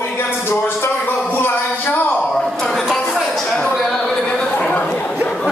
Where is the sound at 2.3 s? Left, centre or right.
Centre.